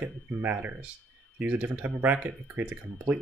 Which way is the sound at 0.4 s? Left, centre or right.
Right.